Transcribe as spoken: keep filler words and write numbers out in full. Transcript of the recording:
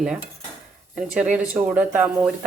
അതിന് ചെറിയൊരു ചൂട് മോര്.